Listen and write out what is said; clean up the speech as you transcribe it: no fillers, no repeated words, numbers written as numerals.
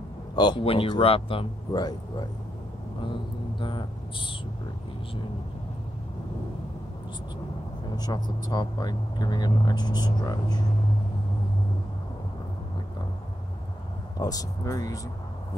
Oh, when you wrap them. Right. Other than that, it's super easy. And you can just finish off the top by giving it an extra stretch. Like that. Awesome. Very easy.